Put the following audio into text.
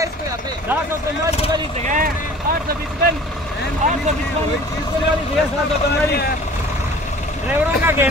744 वाली जगह है, 855 855 वाली जगह 744। ड्राइवरों का।